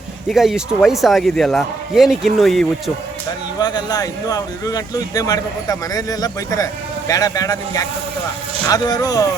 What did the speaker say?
ಈಗ ಇಷ್ಟು ವಯಸ್ಸಾಗಿದೆಯಲ್ಲ, ಏನಕ್ಕೆ ಇನ್ನೂ ಈ ಹುಚ್ಚು? ಸರ್, ಇವಾಗೆಲ್ಲ ಇನ್ನೂ ಅವ್ರು ಇರೋ ಗಂಟ್ಲು ಇದ್ದೇ ಮಾಡಬೇಕು ಅಂತ ಮನೆಯಲ್ಲೆಲ್ಲ ಬೈತಾರೆ, ಬೇಡ ಬೇಡ ನಿಮ್ಗೆ ಯಾಕೆ ತಗೋತವ. ಆದ್ರೂ ಅವರು.